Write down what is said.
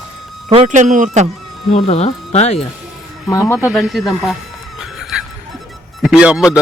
రోట్లో నూరుతాం. నూరుదామా? పా ఇక మా అమ్మతో దంచిద్దాంపా. మీ అమ్మ.